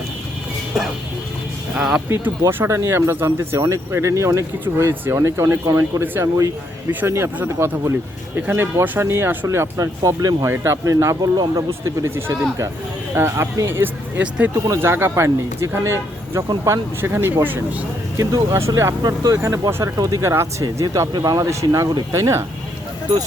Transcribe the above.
আপনি একটু বসাটা নিয়ে আমরা জানতে চাই। অনেক এটা নিয়ে অনেক কিছু হয়েছে, অনেকে অনেক কমেন্ট করেছে। আমি ওই বিষয় নিয়ে আপনার সাথে কথা বলি। এখানে বসা নিয়ে আসলে আপনার প্রবলেম হয়, এটা আপনি না বললেও আমরা বুঝতে পেরেছি সেদিনকার। আপনি স্থায়িত্ব কোনো জায়গা পাননি, যেখানে যখন পান সেখানেই বসেন। কিন্তু আসলে আপনার তো এখানে বসার একটা অধিকার আছে, যেহেতু আপনি বাংলাদেশি নাগরিক, তাই না? তো।